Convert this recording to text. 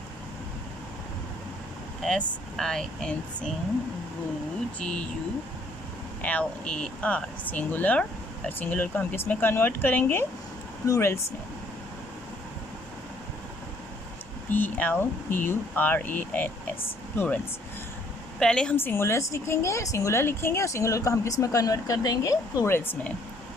SIN sing GULAR singular, और singular को हम किस में कन्वर्ट करेंगे? प्लूरल्स में। PLURALS plurals. पहले हम सिंगुलर्स लिखेंगे, सिंगुलर लिखेंगे और सिंगुलर को हम किस में कन्वर्ट कर देंगे? प्लूरल्स में।